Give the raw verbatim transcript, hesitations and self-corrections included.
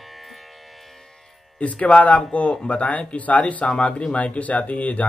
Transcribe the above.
इसके बाद आपको बताएं कि सारी सामग्री मायके से आती है, ये।